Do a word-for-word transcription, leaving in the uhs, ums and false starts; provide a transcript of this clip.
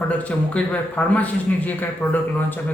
Product છે, મુકેશભાઈ ફાર્માસિસ્ટની જે કાંઈ પ્રોડક્ટ લોન્ચ અમે.